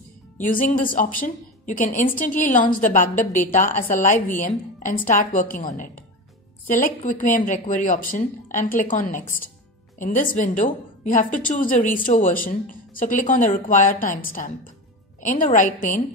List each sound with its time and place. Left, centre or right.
0.4 s a woman's voice: left
6.7 s a woman's voice: left